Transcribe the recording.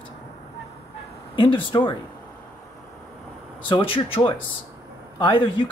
End of story. So it's your choice. Either you